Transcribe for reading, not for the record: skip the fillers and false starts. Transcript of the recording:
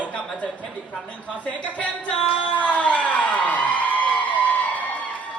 กลับมาเจอเข้มอีกครั้งหนึ่งขอเสียงกับเข้มจ้า